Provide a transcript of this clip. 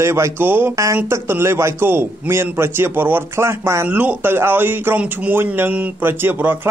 វ៉ៃគោអាងទឹកទន្លេវ៉ៃគោមានប្រជាពលរដ្ឋខ្លះបានលក់ទៅឲ្យក្រុមឈ្មួញនិងប្រជាពលរដ្ឋខ្លះ។